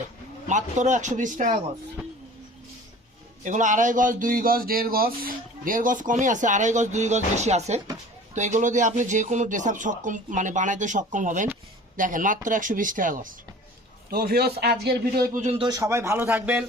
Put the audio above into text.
মাত্র 120 টাকা গজ। এগুলো 2.5 গজ, 2 গজ, 1.5 গজ, 1.5 গজ কমই আছে, 2.5 গজ, 2 গজ বেশি আছে। তো এগুলো দিয়ে আপনি যে কোনো ড্রেস আপ সক্ষম মানে বানাইতে সক্ষম হবেন। দেখেন মাত্র 120 টাকা গজ। তো ভিউয়ার্স, আজকের ভিডিও এই পর্যন্ত, সবাই ভালো থাকবেন।